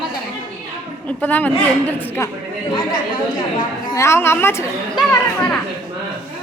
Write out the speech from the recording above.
இப்போதான் வந்து எந்திரிச்சிருக்கான். அவங்க அம்மா வரேன் வரேன்.